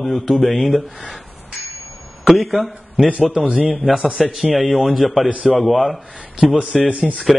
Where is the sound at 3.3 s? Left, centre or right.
Right.